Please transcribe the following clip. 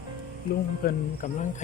ลุงเพิ่นกำลังท